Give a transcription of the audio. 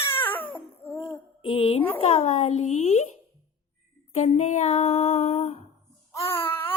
ఏమి కావాలి కన్నయ్య?